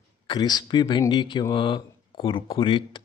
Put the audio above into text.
Crispy भेंडी किंवा कुरकुरीत.